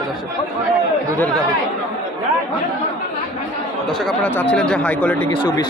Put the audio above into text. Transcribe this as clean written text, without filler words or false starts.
দর্শক, দুধের গাভী। দর্শক, আপনারা চাচ্ছিলেন যে হাই কোয়ালিটি কিছু।